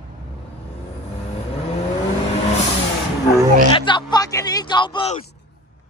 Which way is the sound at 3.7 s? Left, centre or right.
Centre.